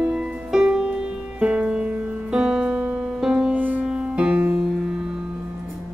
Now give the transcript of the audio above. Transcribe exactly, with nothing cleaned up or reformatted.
(no speech)